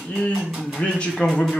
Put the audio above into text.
И венчиком выбиваем.